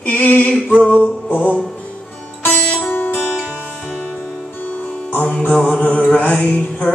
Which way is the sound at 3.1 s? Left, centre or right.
Centre.